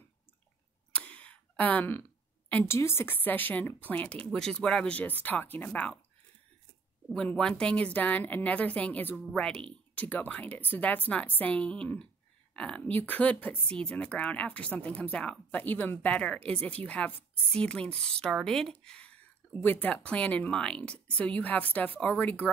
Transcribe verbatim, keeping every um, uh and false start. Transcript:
Um, and do succession planting, which is what I was just talking about. When one thing is done, another thing is ready to go behind it. So that's not saying um, you could put seeds in the ground after something comes out, but even better is if you have seedlings started with that plan in mind. So you have stuff already growing.